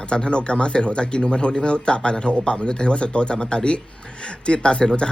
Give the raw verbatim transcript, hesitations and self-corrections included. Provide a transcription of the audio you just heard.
จันทโนกามะเสโถจากกินุมัทโทนิพโทจะปานาโทโอปะมนุตเทวสโตจามันตาริ จิตตาเสโนจะ